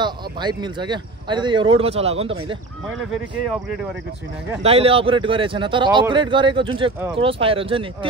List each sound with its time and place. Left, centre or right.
0.0 s speech: centre
4.6 s speech: right